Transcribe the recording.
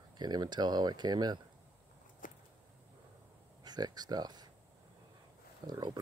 Can't even tell how it came in. Thick stuff. Another open.